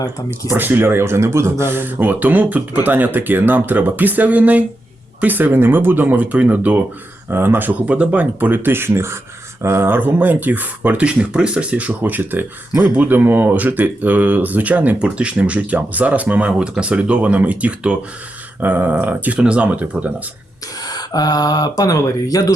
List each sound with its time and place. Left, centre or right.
0.5 s speech: right
20.8 s speech: left